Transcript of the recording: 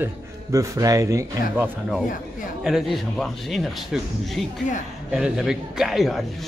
Bevrijding en wat dan ook. En het is een waanzinnig stuk muziek. En dat heb ik keihard.